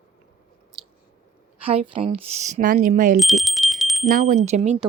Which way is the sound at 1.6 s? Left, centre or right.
Right.